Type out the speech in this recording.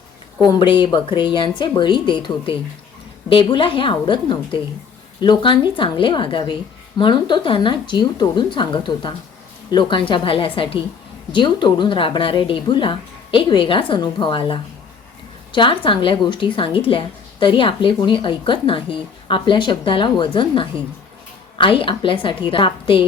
कोंबडे, बकरे यांचे बळी देत होते. डेबूला हे आवडत नव्हते. लोकांनी चांगले वागावे म्हणून तो त्यांना जीव तोडून सांगत होता. लोकांच्या भल्यासाठी जीव तोडून राबणाऱ्या डेबूला एक वेगळाच अनुभव आला. चार चांगल्या गोष्टी सांगितल्या तरी आपले कुणी ऐकत नाही, आपल्या शब्दाला वजन नाही. आई आपल्यासाठी राबते.